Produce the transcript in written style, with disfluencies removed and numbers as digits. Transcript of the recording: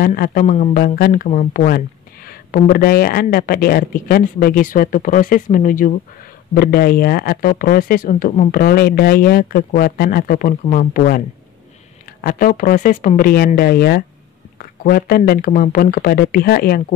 Atau mengembangkan kemampuan. Pemberdayaan dapat diartikan sebagai suatu proses menuju berdaya atau proses untuk memperoleh daya, kekuatan, ataupun kemampuan, atau proses pemberian daya, kekuatan, dan kemampuan kepada pihak yang